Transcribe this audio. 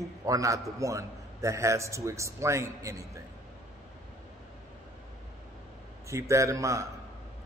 Are not the one that has to explain anything. Keep that in mind.